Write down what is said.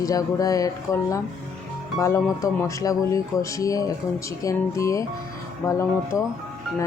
জিরা গুঁড়া অ্যাড করলাম। ভালো মতো মশলাগুলি কষিয়ে এখন চিকেন দিয়ে ভালো মতো।